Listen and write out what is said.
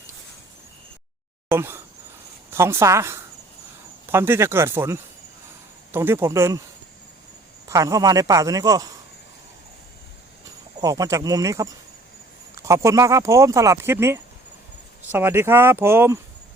ผม ท้องฟ้า พร้อมที่จะเกิดฝน ตรงที่ผมเดิน ผ่านเข้ามาในป่าตรงนี้ก็ ออกมาจากมุมนี้ครับ ขอบคุณมากครับผมสำหรับคลิปนี้ สวัสดีครับผม